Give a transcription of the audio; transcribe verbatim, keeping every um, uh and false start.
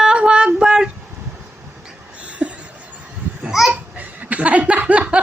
আকবার। না, না।